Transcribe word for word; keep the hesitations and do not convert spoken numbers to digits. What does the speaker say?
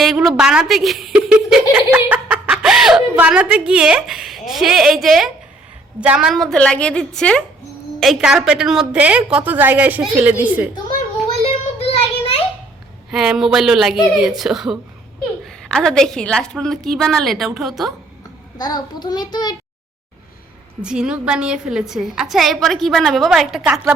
এগুলো বানাতে গিয়ে বানাতে গিয়ে সে এই যে জামার মধ্যে লাগিয়ে দিচ্ছে, এই কার্পেটের মধ্যে কত জায়গায় সে ফেলে দিছে। তোমার মোবাইলের মধ্যে লাগে নাই? হ্যাঁ, মোবাইলও লাগিয়ে দিয়েছো। আচ্ছা দেখি লাস্ট পর্যন্ত কি বানালে, এটা উঠাও তো। দাঁড়াও, প্রথমে তো ঝিনুক বানিয়ে ফেলেছে। আচ্ছা এরপরে কি বানাবে বাবা? একটা কাঁকড়া।